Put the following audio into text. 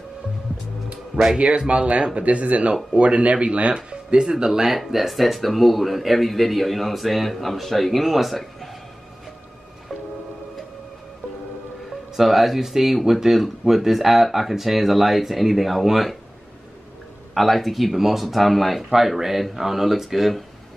Right here is my lamp, but this isn't no ordinary lamp. This is the lamp that sets the mood in every video, you know what I'm saying? I'm gonna show you. Give me 1 second. So as you see with this app, I can change the light to anything I want. I like to keep it most of the time like probably red. I don't know, it looks good.